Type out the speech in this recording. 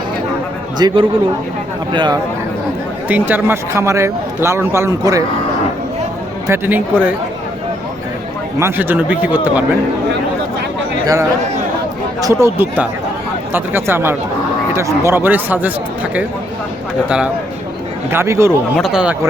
যে গরুগুলো আপনারা 3-4 মাস খামারে লালন পালন করে ফ্যাটেনিং করে মাংসের জন্য বিক্রি করতে পারবেন। যারা ছোট উদ্যোক্তা তাদের কাছে আমার এটা বরাবরই সাজেস্ট থাকে যে তারা গাভী গরু মোটা তাজা করে।